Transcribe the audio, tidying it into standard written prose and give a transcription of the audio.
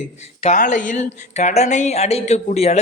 காலையில் கடனை அடைக்கக்கூடிய.